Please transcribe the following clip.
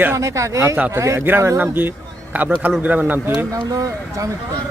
অনেক আগে। আচ্ছা আচ্ছা, গ্রামের নাম কি আপনার? খালুর গ্রামের নাম কি? নাম হলো জামিরতা।